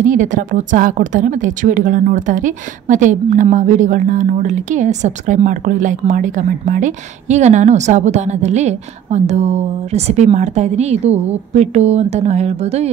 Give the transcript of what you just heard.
ಇದೇ ಥರ ಪ್ರೋತ್ಸಾಹ ಕೊಡ್ತಾರೆ ಮತ್ತು ಹೆಚ್ಚು ವೀಡಿಯೋಗಳನ್ನ ನೋಡ್ತಾರೆ. ಮತ್ತು ನಮ್ಮ ವೀಡಿಯೋಗಳನ್ನ ನೋಡಲಿಕ್ಕೆ ಸಬ್ಸ್ಕ್ರೈಬ್ ಮಾಡ್ಕೊಳ್ಳಿ, ಲೈಕ್ ಮಾಡಿ, ಕಮೆಂಟ್ ಮಾಡಿ. ಈಗ ನಾನು ಸಾಬುದಾನದಲ್ಲಿ ಒಂದು ರೆಸಿಪಿ ಮಾಡ್ತಾಯಿದ್ದೀನಿ. ಇದು ಉಪ್ಪಿಟ್ಟು ಅಂತಲೂ ಹೇಳ್ಬೋದು.